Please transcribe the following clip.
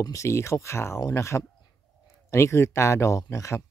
สีขาวๆนะครับ อันนี้คือตาดอกนะครับ